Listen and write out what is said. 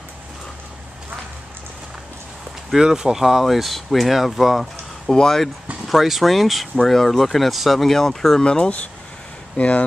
Beautiful hollies. We have a wide price range. We are looking at 7-gallon pyramidals and